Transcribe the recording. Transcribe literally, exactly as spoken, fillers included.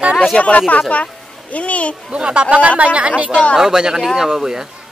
Dikasih apa lagi biasa? Ini. Bu, nggak apa-apa kan banyakan dikit. Oh, banyakan dikit nggak apa-apa, Bu ya.